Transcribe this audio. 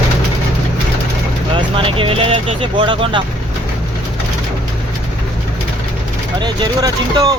Bus మనకి village వచ్చేసి బోడకొండ. అరే జరుగురా చింటూ.